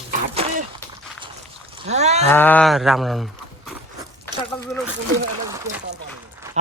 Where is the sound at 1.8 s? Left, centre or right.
Centre.